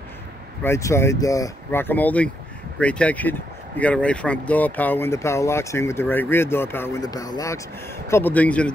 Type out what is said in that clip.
Right side rocker molding, gray textured. You got a right front door, power window, power lock. Same with the right rear door, power window, power locks. A couple dings in the